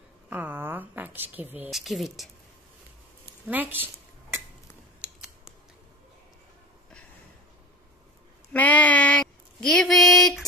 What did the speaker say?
Aw, Max, give it. Give it. Max. Max, give it.